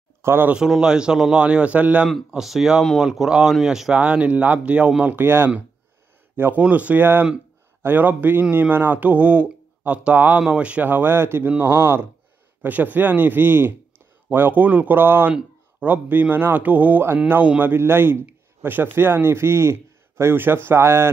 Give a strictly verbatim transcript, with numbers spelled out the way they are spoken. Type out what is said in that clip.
قال رسول الله صلى الله عليه وسلم: الصيام والقرآن يشفعان للعبد يوم القيامة. يقول الصيام: أي رب إني منعته الطعام والشهوات بالنهار فشفعني فيه. ويقول القرآن: ربي منعته النوم بالليل فشفعني فيه، فيشفعان.